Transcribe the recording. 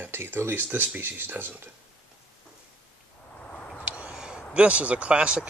Have teeth, or at least this species doesn't. This is a classic